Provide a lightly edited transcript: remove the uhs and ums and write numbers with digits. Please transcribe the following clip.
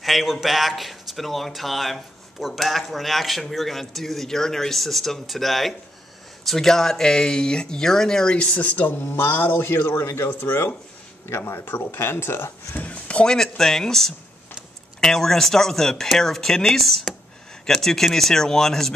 Hey, we're back. It's been a long time. We're back. We're in action. We are going to do the urinary system today. So we got a urinary system model here that we're going to go through. I got my purple pen to point at things. And we're going to start with a pair of kidneys. Got two kidneys here. One has